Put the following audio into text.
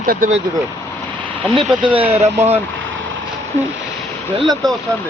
పెద్దవే చూడు, అన్ని పెద్దవే రామ్మోహన్. స్మెల్ అంతా వస్తుంది.